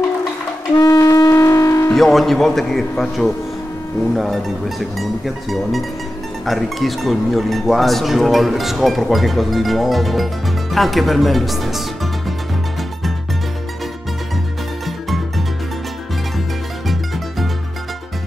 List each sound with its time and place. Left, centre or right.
0.7 s music: left
1.9 s speech: centre
15.0 s music: centre
16.8 s music: centre